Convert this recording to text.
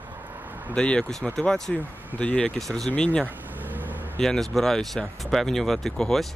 Дає якусь мотивацію, дає якесь розуміння. Я не збираюся впевнювати когось.